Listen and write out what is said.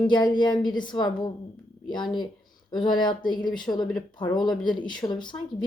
Engelleyen birisi var. Bu yani özel hayatla ilgili bir şey olabilir, para olabilir, iş olabilir. Sanki